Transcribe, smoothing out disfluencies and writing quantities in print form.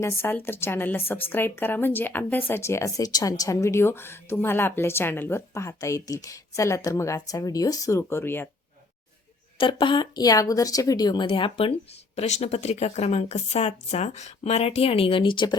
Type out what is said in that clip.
असाल तर चॅनलला सबस्क्राईब करा, म्हणजे अभ्यासाचे असे छान छान व्हिडिओ तुम्हाला आपल्या चॅनलवर पाहता येतील. चला तर मग आजचा व्हिडिओ सुरू करूयात. तर पहा, या अगोदरच्या व्हिडिओमध्ये आपण प्रश्नपत्रिका क्रमांक 7चा मराठी आणि गणितचे.